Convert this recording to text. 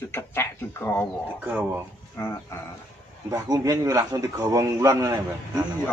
Dikecek digawa. Digawa. Heeh. Mbahku mbiyen yo langsung digawa ngulon ngene, Mbah. Iya.